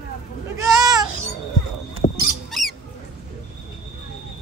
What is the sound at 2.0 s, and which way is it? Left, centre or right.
Rodents, centre.